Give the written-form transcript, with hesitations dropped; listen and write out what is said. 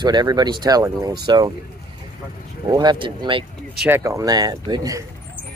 What everybody's telling me, so we'll have to make check on that. But.